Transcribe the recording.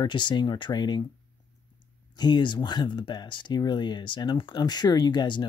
Purchasing or trading. He is one of the best. He really is. And I'm sure you guys know.